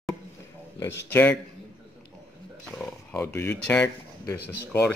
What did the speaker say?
Let's check. So how do you check? There's a score.